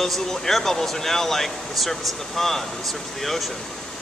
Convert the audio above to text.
Those little air bubbles are now like the surface of the pond, or the surface of the ocean.